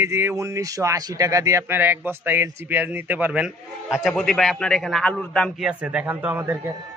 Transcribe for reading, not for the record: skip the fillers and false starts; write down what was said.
KG 1980 টাকা দিয়ে আপনারা এক বস্তা এলচি পেঁয়াজ নিতে পারবেন। আচ্ছা প্রদীপ ভাই, আপনার এখানে আলুর দাম কি আছে দেখান তো আমাদেরকে।